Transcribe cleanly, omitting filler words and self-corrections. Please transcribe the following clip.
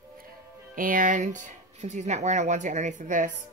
And since he's not wearing a onesie underneath of this,